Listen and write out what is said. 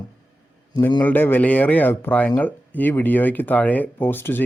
നിങ്ങളുടെ വിലയേറിയ അഭിപ്രായങ്ങൾ ഈ വീഡിയോയ്ക്ക് താഴെ പോസ്റ്റ്.